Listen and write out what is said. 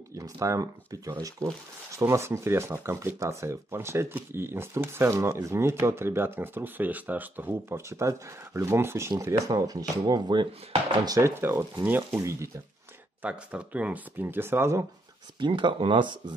Им ставим пятерочку. Что у нас интересно в комплектации? Планшетик и инструкция, но извините, вот, ребят, инструкцию я считаю, что глупо читать. В любом случае интересно, вот ничего вы в планшете вот не увидите. Так, стартуем с спинки сразу. Спинка у нас